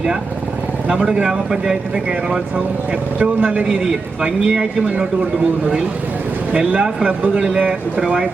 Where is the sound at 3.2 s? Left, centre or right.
Right.